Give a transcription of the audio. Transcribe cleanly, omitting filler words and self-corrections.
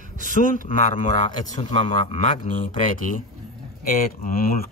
Sunt marmora, et sunt marmora magni pretii, et